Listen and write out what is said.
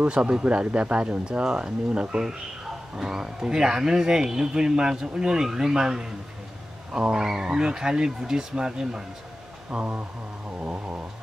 सबै कुराहरू व्यापार हुन्छ अनि उनीहरूको। फेरि हामीले चाहिँ हिन्दू पनि मान्छ, उनीहरूले हिन्दू मान्दैन फेरि। उनीहरू खालि बुद्धिस्ट मात्रै मान्छ। हो।